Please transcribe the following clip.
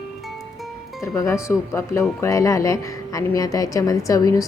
तर बघा, सूप आपलं उकळायला आलं आहे आणि मी आता याच्यामध्ये चवीनुसार.